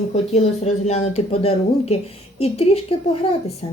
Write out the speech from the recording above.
Хотілося розглянути подарунки і трішки погратися.